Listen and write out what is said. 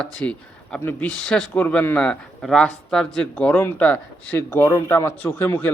যাচ্ছি। আপনি বিশ্বাস করবেন না, রাস্তার যে গরমটা, সে গরমটা আমার চোখে মুখে।